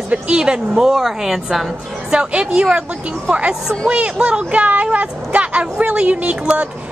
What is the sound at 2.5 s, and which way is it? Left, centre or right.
Speech, right.